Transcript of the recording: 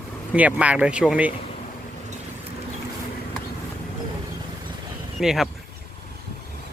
เงียบมากเลยช่วงนี้ นี่ครับ